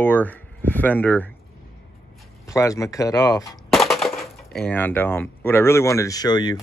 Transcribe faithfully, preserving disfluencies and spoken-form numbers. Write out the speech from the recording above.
Lower fender plasma cut off. And um, what I really wanted to show you